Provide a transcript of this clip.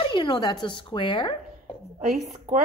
How do you know that's a square? A square.